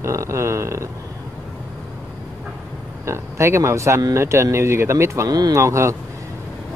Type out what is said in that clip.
Thấy cái màu xanh ở trên LG G8X vẫn ngon hơn.